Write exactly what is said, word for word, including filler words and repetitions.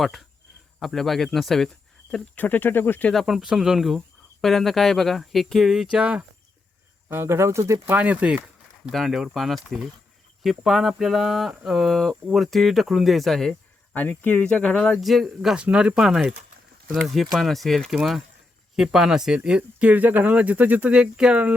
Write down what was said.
आपल्या बागेत नसावेत. तर छोट्या छोट्या गोष्टी आहेत, आपण समजावून घेऊ. पहिल्यांदा काय आहे बघा, हे केळीच्या अ, घडावरचं ते पान येतं, एक दांड्यावर पान असते, हे पान आपल्याला अ, वरती ढकलून द्यायचं आहे. आणि केळीच्या घडाला जे घासणारे पान आहेत, समजा हे पान असेल किंवा हे पान असेल, हे केळीच्या घडाला जिथं जिथं ते केळाला.